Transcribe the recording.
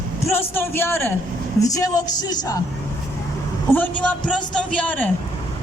Prostą wiarę w dzieło krzyża. Uwolniłam prostą wiarę.